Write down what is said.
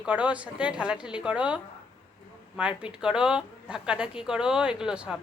করো, ওর সাথে ঠেলাঠেলি করো, মারপিট করো, ধাক্কাধাক্কি করো, এগুলো সব।